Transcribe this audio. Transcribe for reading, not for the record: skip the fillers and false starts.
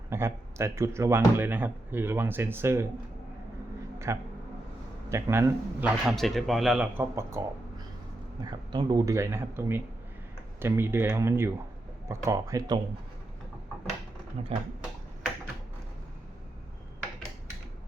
นะครับ แต่จุดระวังเลยนะครับ คือระวังเซ็นเซอร์ ครับ จากนั้นเราทำเสร็จเรียบร้อยแล้วเราก็ประกอบ นะครับ ต้องดูเดือยนะครับ ตรงนี้ จะมีเดือยของมันอยู่ประกอบให้ตรง นะครับ